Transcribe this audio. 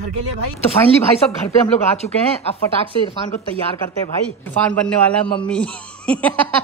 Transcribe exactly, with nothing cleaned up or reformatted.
घर के लिए भाई। तो फाइनली भाई सब घर पे हम लोग आ चुके हैं। अब फटाक से इरफान को तैयार करते हैं भाई। इरफान बनने वाला है मम्मी।